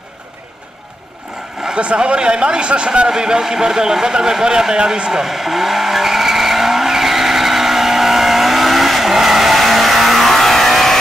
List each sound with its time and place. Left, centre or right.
1.8 s speech: right
3.1 s a man's voice: right
5.2 s vehicle: centre